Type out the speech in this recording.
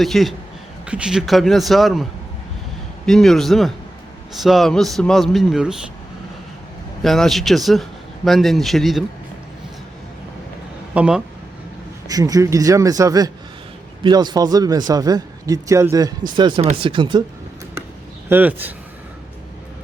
Küçücük kabine sığar mı? Bilmiyoruz, değil mi? Sığar mı sığmaz mı bilmiyoruz. Yani açıkçası ben de endişeliydim. Ama çünkü gideceğim mesafe biraz fazla bir mesafe. Git gel de ister istemez sıkıntı. Evet.